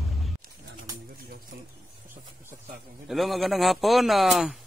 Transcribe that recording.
Hello, magandang hapon.